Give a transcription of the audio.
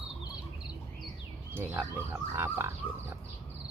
นี่ครับนี่ครับอาปากอยู่ครับ